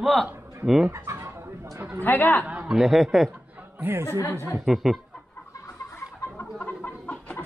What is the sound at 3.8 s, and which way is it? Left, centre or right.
Speech, right.